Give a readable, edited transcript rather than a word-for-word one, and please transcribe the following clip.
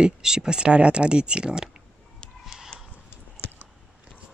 Și păstrarea tradițiilor.